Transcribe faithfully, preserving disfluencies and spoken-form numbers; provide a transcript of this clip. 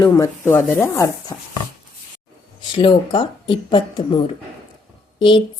ಮತ್ತು ಅದರ ಅರ್ಥ. ಶ್ಲೋಕ ಇಪ್ಪತ್ತ್ಮೂರು. ಏತ್.